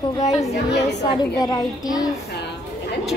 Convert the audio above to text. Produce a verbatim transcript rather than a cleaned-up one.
तो गाइस ये सारी वैरायटीज।